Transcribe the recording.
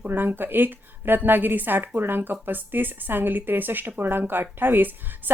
1, Ratnagiri 60.35, Sangli 63.28.